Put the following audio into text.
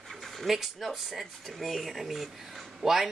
It makes no sense to me. I mean, why